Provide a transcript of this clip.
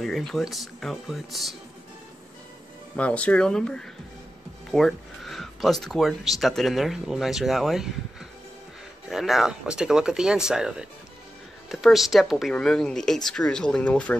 Your inputs, outputs, model serial number, port, plus the cord. Stuffed it in there, a little nicer that way. And now, let's take a look at the inside of it. The first step will be removing the 8 screws holding the woofer.